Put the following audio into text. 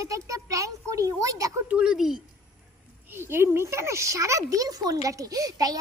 একটা প্র্যাঙ্ক করি। ওই দেখো টুলুদি, এই মেয়েটা না সারা দিন ফোন ঘাটে, তাই।